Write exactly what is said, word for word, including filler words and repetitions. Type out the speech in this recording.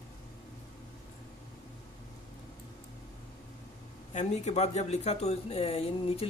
M E के बाद जब लिखा तो ये नीचे।